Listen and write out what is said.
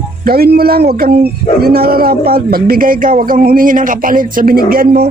Gawin mo lang, huwag kang yung nararapat, magbigay ka, huwag kang humingi ng kapalit sa binigyan mo.